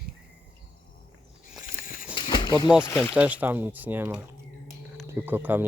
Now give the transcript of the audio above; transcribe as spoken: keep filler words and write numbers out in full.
Pod mostkiem też tam nic nie ma. Tylko kamień.